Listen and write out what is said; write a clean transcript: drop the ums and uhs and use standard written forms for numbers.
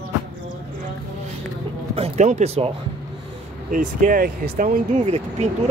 Então, pessoal, eles estão em dúvida que pintura.